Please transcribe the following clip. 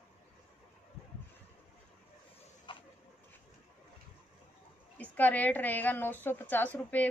इसका रेट रहेगा 950 रुपये।